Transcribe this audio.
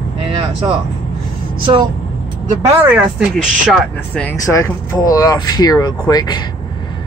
And now it's off. So the battery, I think, is shot in the thing, so I can pull it off here real quick.